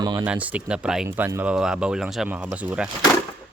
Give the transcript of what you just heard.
Mga non-stick na frying pan, mabababaw lang siya, mga kabasura.